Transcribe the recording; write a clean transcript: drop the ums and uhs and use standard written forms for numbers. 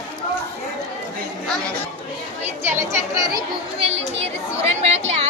ಇದು ಜಲಚಕ್ರ ರೀ. ಭೂಮಿ ಮೇಲೆ ನೀರು ಸೂರ್ಯನ ಬೆಳಕಲ್ಲಿ.